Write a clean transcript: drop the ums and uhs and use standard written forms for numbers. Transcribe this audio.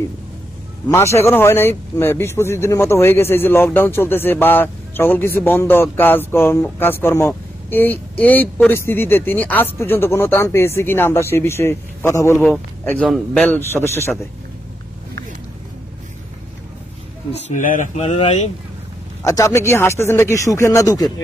মাস এখনো হয় নাই, 20-25 দিনের মতো হয়ে গেছে, এই যে লকডাউন চলতেছে বা সকল কিছু বন্ধ, কাজকর্ম, এই পরিস্থিতিতে তিনি আজ পর্যন্ত কোনো ত্রাণ পেয়েছে কিনা আমরা সে বিষয়ে কথা বলবো একজন বেল সদস্যের সাথে। বিসমিল্লাহির রহমানির রহিম। আচ্ছা, আপনি কি হাসতেছেন, কি সুখের না দুঃখের?